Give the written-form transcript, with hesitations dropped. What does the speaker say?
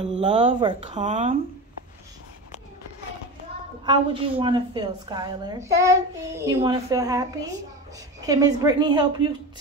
Love or calm? How would you want to feel, Skylar? Happy. You want to feel happy? Can Miss Brittany help you?